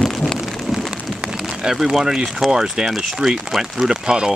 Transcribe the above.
Every one of these cars down the street went through the puddle.